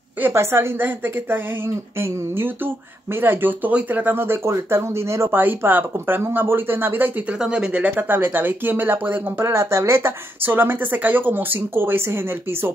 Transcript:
Oye, para esa linda gente que está en YouTube, mira, yo estoy tratando de colectar un dinero para ir, para comprarme un arbolito de Navidad y estoy tratando de venderle esta tableta. A ver quién me la puede comprar. La tableta solamente se cayó como 5 veces en el piso.